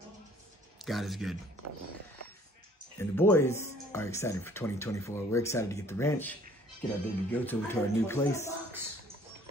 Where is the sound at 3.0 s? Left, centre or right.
Centre.